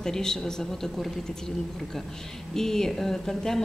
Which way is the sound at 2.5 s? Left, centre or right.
Centre.